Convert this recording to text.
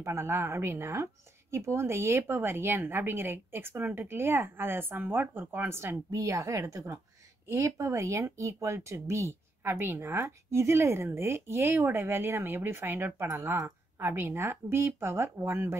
பண்ணலாம் அப்படின்னா, இப்போது இந்த a power n அப்படிங்கிற எக்ஸ்போனன்ட் இருக்கு இல்லையா, அதை சம்வாட் ஒரு கான்ஸ்டன்ட் பியாக எடுத்துக்கிறோம். A power n equal to b அப்படின்னா இதில் இருந்து ஏயோட வேல்யூ நம்ம எப்படி ஃபைண்ட் அவுட் பண்ணலாம் அப்படின்னா, B power one by.